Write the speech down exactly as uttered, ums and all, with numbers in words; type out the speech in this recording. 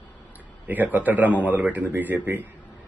ఇక కొత్త డ్రామా మొదలుపెట్టింది బీజేపీ.